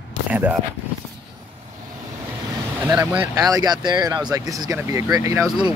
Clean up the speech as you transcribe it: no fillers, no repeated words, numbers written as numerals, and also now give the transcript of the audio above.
And then I went, Allie got there, and I was like, this is gonna be a great, you know, I was a little